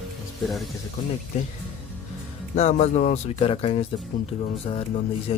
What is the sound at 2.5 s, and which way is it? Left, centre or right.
Speech, left.